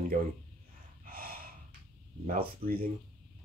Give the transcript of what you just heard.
Going mouth breathing.